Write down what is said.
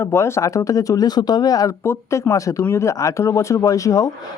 বয়স 18 থেকে 40 হতে হবে। আর প্রত্যেক মাসে তুমি যদি 18 বছর বয়সী হও,